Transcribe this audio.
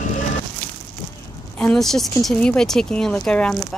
And let's just continue by taking a look around the back.